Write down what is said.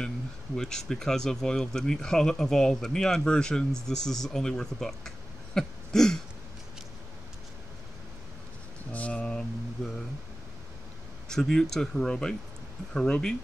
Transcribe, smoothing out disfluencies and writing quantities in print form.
Which, because of all the neon versions, this is only worth a buck. The tribute to Hirobe.